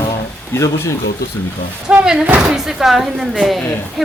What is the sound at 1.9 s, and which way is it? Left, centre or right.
Speech, centre.